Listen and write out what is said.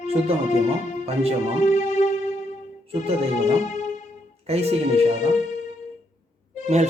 சுத்த மத்தியமம், பஞ்சமம், சுத்த தெய்வதம், கைசிக நிஷாதம், மேல்.